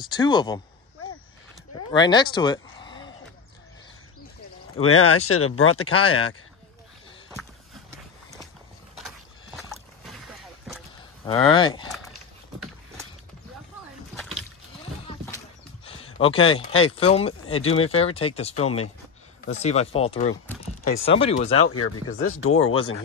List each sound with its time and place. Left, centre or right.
0.0 s speech: centre
1.9 s speech: centre
4.8 s speech: left
9.6 s rowboat: centre
11.2 s speech: centre
15.8 s speech: centre
20.9 s speech: left
21.2 s speech: centre
21.5 s speech: left